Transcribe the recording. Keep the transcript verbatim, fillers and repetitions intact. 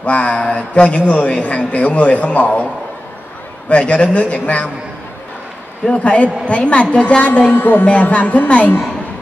Và cho những người hàng triệu người hâm mộ về cho đất nước Việt Nam. Trước hết thay mặt cho gia đình của mẹ Phạm Xuân Mạnh.